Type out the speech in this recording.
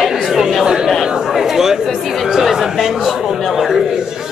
Vengeful Miller then. What? So season 2 is a vengeful Miller.